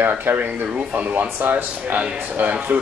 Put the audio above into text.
Are carrying the roof on the one side and including.